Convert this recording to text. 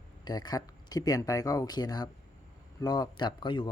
แต่คลัตช์ที่เปลี่ยนไปก็โอเคนะครับ รอบจับก็อยู่